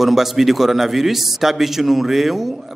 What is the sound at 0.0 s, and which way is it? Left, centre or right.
A man's voice, centre.